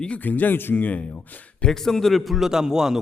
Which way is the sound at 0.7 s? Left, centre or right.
Left.